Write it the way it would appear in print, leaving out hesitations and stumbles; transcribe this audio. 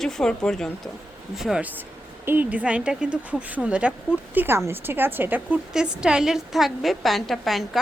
4 পর্যন্ত। ভিউয়ার্স, এই ডিজাইনটা কিন্তু খুব সুন্দর। এটা কুর্তি কামিজ, ঠিক আছে? এটা কুর্তি স্টাইলের থাকবে, প্যান্টটা প্যান্ট।